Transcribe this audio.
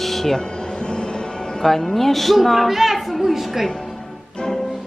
Конечно. Управляется мышкой.